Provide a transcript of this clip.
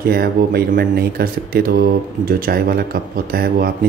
जो है वो मेजरमेंट नहीं कर सकते तो जो चाय वाला कप होता है वो आपने।